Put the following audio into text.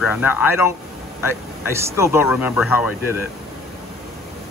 Now, I still don't remember how I did it.